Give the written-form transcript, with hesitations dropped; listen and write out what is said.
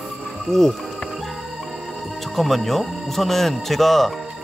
오, 잠깐만요. 우선은 제가